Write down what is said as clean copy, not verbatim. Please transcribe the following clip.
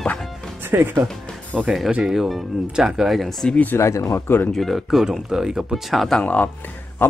版，这个 OK，而且又价格来讲，CP 值来讲的话，个人觉得各种的一个不恰当了啊。好。